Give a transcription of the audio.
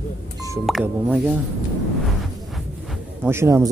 Shumka bo'lmagan. Mashinamiz.